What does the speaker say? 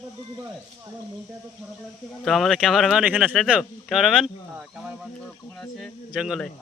তো আমাদের ক্যামেরাম্যান এখানে আছে, তাই তো ক্যামেরাম্যান? জঙ্গলে।